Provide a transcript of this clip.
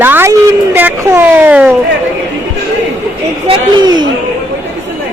Line দেখো। Exactly.